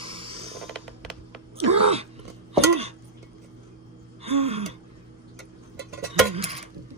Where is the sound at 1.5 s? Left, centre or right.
Centre.